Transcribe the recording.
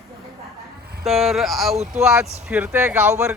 तर उतू आज फिरते गावभर.